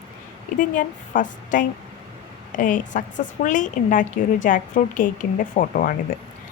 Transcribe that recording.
ഇത് ഞാൻ first time successfully ഉണ്ടാക്കിയൊരു Jack fruit കേക്കിന്റെ ഫോട്ടോ ആണിത്.